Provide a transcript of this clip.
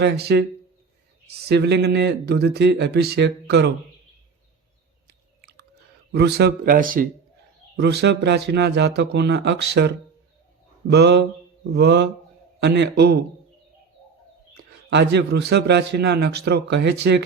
રહેશે. શિવલિંગને દૂધથી અભિષેક કરો. વૃષભ રાશિ. વૃષભ રાશિના જાતકોના અક્ષર બ, વ અને ઉ. આજે વૃષભ રાશિના નક્ષત્રો કહે છે.